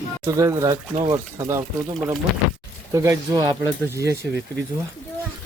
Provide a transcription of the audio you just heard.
તો ગાઈઝ, રાતનો વરસાદ આવતો હતો, બરાબર. તો ગાઈઝ, જો આપણે તો જઈએ છીએ વેકરી જોવા.